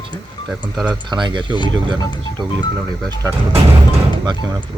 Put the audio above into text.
তো এখন তারা থানায় গেছে অভিযোগ জানাতে, সেটা অভিযোগ পেলে আমরা এফআইআর স্টার্ট করছি, বাকি আমরা।